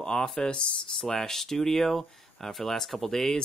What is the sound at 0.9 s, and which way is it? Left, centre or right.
Speech, centre.